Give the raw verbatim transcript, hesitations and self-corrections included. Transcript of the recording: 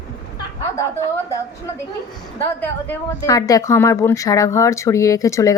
দাও তো বাবা, দাও তো শোনা দেখি, দাও দাও দেবো। আর দেখো আমার বোন সারা ঘর ছড়িয়ে রেখে চলে।